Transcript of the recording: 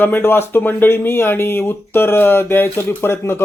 Comment वाचतो मंडळी मी आणि उत्तर द्यायचा बी प्रयत्न.